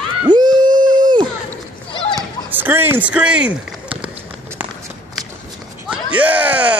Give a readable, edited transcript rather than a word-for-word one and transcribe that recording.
Woo! Screen, screen. Yeah!